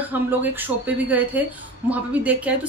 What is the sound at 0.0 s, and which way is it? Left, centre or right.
A woman's voice, centre.